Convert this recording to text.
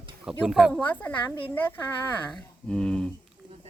ขอบคุณครับ อยู่โค้งหัวสนามบินเด้อค่ะ อืม